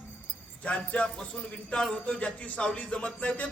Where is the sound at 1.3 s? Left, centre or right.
Left.